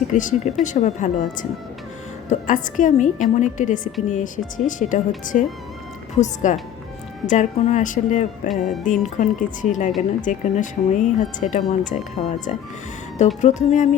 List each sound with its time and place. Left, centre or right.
0.1 s speech: left
2.5 s speech: left
8.4 s music: centre
8.8 s speech: left